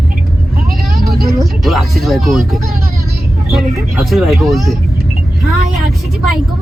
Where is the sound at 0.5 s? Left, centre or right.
Right.